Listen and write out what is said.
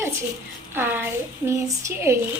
আছে। আর নিয়ে এসেছি এই।